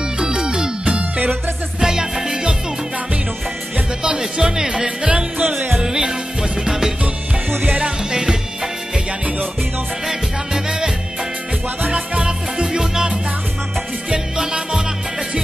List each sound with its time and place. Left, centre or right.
0.2 s music: right
0.9 s music: right
1.8 s music: centre
4.2 s music: centre
10.0 s music: right
11.9 s music: right
14.1 s music: right